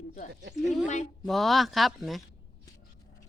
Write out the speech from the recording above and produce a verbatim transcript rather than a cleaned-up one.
กินไป บ่ครับแหม